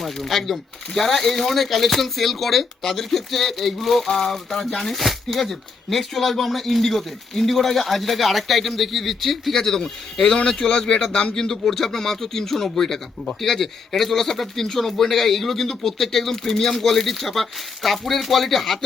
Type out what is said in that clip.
একদম। যারা এই ধরনের কালেকশন সেল করে তাদের ক্ষেত্রে এইগুলো তারা জানে, ঠিক আছে। নেক্সট চলে আসবো আমরা ইন্ডিগোতে। ইন্ডিগোটাকে আজটাকে আরেকটা আইটেম দেখিয়ে দিচ্ছি, ঠিক আছে। দেখুন এই ধরনের চলে আসবে, এটার দাম কিন্তু পড়ছে আপনার মাত্র 390 টাকা, ঠিক আছে। এটা চলে আসছে আপনার 390 টাকা। এগুলো কিন্তু প্রত্যেকটা একদম প্রিমিয়াম কোয়ালিটির ছাপা, কাপড়ের কোয়ালিটি হাতে।